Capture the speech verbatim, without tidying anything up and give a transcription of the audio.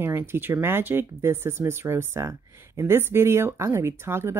Parent Teacher Magic. This is Miss Rosa. In this video, I'm gonna be talking about